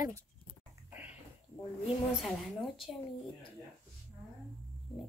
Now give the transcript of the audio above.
Volvimos a la noche, amiguitos. Me